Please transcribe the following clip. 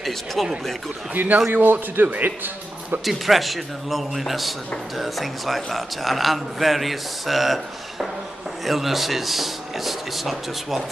It's probably a good idea. If you know you ought to do it, but depression and loneliness and things like that, and various illnesses. It's not just one.